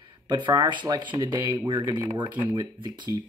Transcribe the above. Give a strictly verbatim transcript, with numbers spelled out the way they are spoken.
But for our selection today, we're gonna be working with the key.